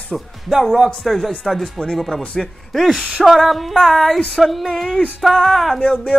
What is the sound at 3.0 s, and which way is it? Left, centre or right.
Speech, centre.